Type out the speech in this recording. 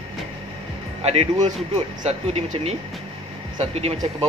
Ada dua sudut. Satu dia macam ni, satu dia macam ke bawah.